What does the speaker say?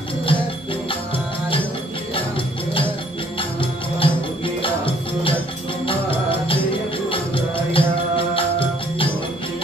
Yogi Ram Surat Kumar Jaya Gururaya.